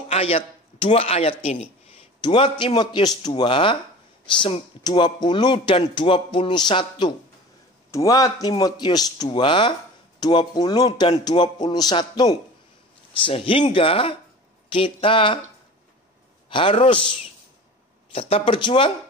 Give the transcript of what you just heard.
Ayat dua ayat ini. 2 Timotius 2, 20 dan 21. 2 Timotius 2, 20 dan 21. Sehingga kita harus tetap berjuang.